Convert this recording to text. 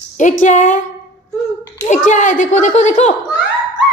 ये क्या है? ये क्या है? देखो देखो देखो।